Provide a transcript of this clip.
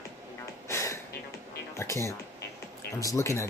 I can't. I'm just looking at